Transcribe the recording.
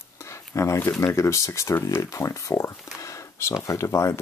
And I get negative 638.4. So if I divide